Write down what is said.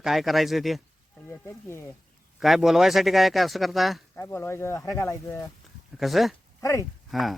काय करायचं ते? येतात की. काय बोलवायसाठी काय काय असं करता? काय बोलवायचं, हर घालायचं. कसं? हरे. हां.